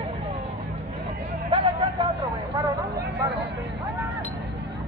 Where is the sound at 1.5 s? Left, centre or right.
Right.